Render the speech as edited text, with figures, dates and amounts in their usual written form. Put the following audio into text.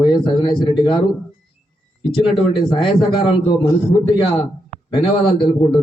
YS Avinash Reddy గారు ఇచ్చినటువంటి సహాయ సహకారంతో మనస్ఫూర్తిగా ధన్యవాదాలు తెలుపుకుంటున్నాను.